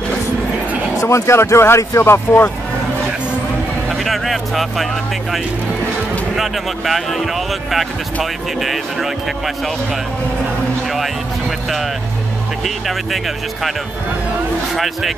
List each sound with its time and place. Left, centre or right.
1.0 s speech: left
4.0 s vehicle: centre
6.3 s speech: centre
12.6 s speech: centre